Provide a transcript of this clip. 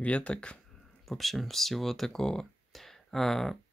Веток, в общем, всего такого.